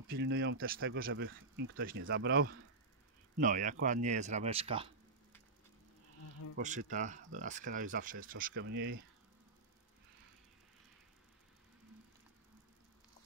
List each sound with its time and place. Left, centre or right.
0.1 s speech: right
6.6 s speech: right